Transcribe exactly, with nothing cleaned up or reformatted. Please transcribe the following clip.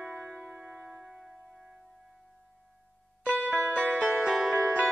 (no speech)